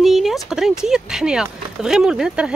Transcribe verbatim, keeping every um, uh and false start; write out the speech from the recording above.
ليها تقدري انت تطحنيها. Vraiment البنات راه.